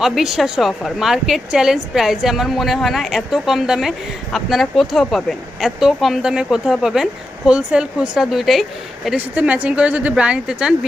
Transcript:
অবিশ্বাস্য offer, market challenge প্রাইজে। আমার মনে হয় না এত কম দামে আপনারা কোথাও পাবেন, এত কম দামে কোথাও পাবেন। হোলসেল খুচরা দুইটাই। এটার সাথে ম্যাচিং করে যদি ব্রা নিতে চান।